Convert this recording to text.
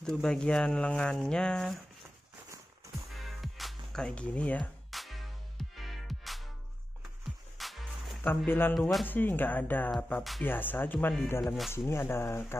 Untuk bagian lengannya kayak gini ya. Tampilan luar sih nggak ada apa biasa, cuman di dalamnya sini ada.